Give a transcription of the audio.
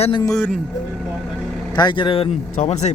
10,000ไทยเจริญ2010